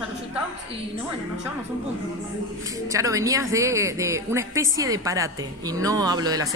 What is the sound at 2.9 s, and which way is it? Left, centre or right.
Speech, centre.